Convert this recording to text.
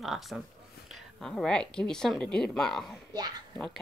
Awesome. All right. Give you something to do tomorrow. Yeah. Okay.